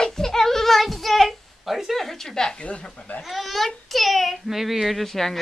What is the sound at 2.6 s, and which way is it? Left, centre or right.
Speech, left.